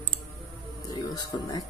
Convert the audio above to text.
There it goes, connect.